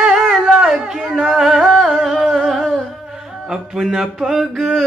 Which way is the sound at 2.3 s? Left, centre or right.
Centre.